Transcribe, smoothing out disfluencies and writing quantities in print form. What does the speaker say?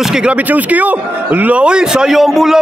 Grabe Chewski oh. Ala, oy, sayo ang bola.